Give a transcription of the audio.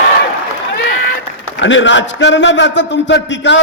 आणि राजकारणात आता तुमचा टीका.